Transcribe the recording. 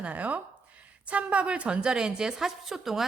찬밥을 전자레인지에 40초 동안.